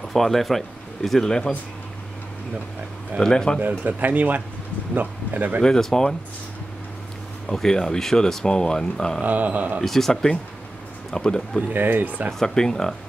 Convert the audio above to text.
Far left, right? Is it the left one? No. The left one? The tiny one. No, at the back. Where's the small one? Okay, we show the small one. Is it sucking? I put Yes. Sucking.